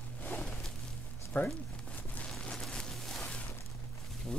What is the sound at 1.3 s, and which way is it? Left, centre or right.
Speech, left.